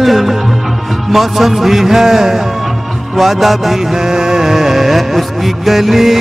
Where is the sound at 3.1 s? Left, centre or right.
Centre.